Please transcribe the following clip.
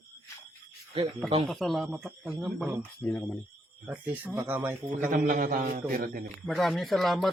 Pasalamat ak kanyang balong. Hindi na kuman. At least baka may kulang Kitam lang ata ito. pira din. Maraming salamat.